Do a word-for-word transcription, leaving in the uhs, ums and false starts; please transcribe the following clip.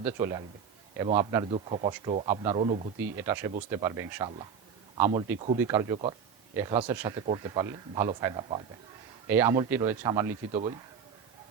চলে আসবে এবং আপনার দুঃখ কষ্ট, আপনার অনুভূতি এটা সে বুঝতে পারবে ইনশাআল্লাহ। আমলটি খুবই কার্যকর, এখলাসের সাথে করতে পারলে ভালো ফায়দা পাওয়া যায়। এই আমলটি রয়েছে আমার লিখিত বই।